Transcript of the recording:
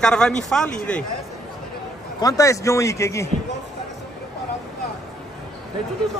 Cara vai me falir, velho. Quanto é esse John Wick aqui? Tem tudo.